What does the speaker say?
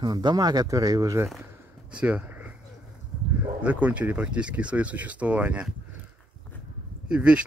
Дома, которые уже все закончили практически свое существование. И вечно.